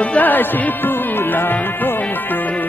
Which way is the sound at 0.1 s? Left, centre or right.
Left.